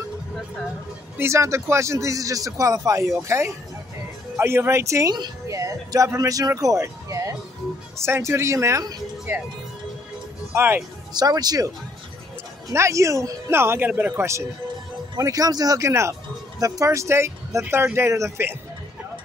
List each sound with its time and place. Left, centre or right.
1.1 s speech: right
10.5 s speech: right
11.1 s speech: right
12.7 s speech: right
13.5 s speech: right
15.1 s speech: right